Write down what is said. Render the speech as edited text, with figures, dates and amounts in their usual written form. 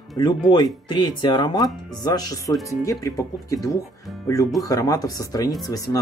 Любой третий аромат за 600 тенге при покупке двух любых ароматов со страницы 18.